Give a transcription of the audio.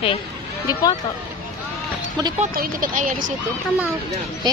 Dipoto. Mau dipoto itu dekat ayah di situ. Mau.